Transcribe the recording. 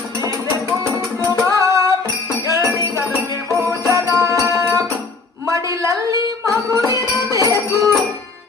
ಮೇಲೆ ಕುಂಕುಮ, ಎಳ್ಳಿಗದು ವಿಭೂಷಣ. ಮಡಿಲಲ್ಲಿ ಮಗುವಿರಬೇಕು.